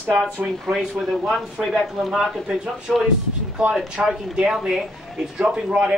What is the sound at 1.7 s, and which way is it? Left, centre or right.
Speech, centre.